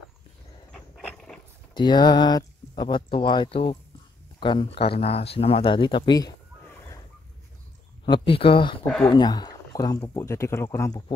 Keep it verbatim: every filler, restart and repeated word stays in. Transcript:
Dia apa tua itu bukan karena sinar matahari, tapi lebih ke pupuknya, kurang pupuk. Jadi kalau kurang pupuk.